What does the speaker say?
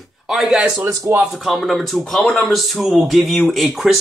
Alright guys, so let's go off to combo number 2. Combo number 2 will give you a